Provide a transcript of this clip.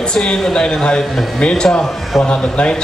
10 und einen halben Meter, 190.